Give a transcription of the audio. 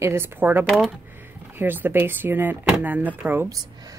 It is portable. Here's the base unit and then the probes.